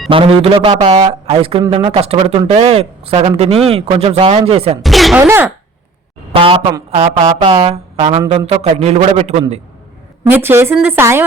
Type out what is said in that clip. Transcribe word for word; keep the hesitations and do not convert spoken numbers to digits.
మన వీధిలో పాప ఐస్ క్రీమ్ తిన్న కష్టపడుతుంటే సగం తిని కొంచెం సహాయం చేశాను. అవునా? పాపం ఆ పాప ఆనందంతో కన్నీళ్ళు కూడా పెట్టుకుంది. మీరు చేసింది సాయం.